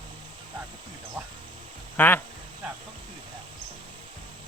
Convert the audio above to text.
ดาบก็ตื่นแต่ว่า ฮะ ดาบต้องตื่นแหละ